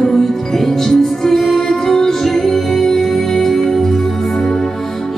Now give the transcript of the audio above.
Вечности эту жизнь.